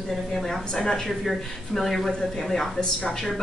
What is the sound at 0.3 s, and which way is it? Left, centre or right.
Speech, centre.